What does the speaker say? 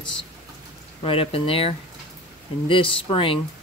Right up in there. And this spring